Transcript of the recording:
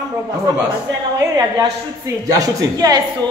Armed robbers. Armed robbers? They are in our area, they are shooting. They are shooting? Yes, so.